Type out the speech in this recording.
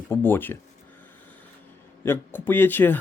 Po błocie. Jak kupujecie